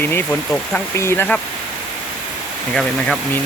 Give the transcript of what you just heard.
ปีนี้ฝนตกทั้งปีนะครับ นี่ครับเห็นไหมครับมี